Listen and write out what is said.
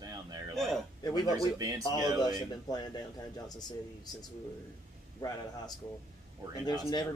Down there. Yeah. Like, when there's events all of us have been playing downtown Johnson City since we were right out of high school. And there's never